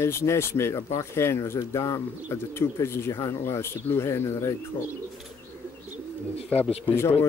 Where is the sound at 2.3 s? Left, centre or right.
Left.